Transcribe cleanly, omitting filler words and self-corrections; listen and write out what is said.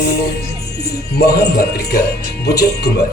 ಮಹಾಮಾಂತ್ರಿಕ ಭುಜಕ್ Kumar.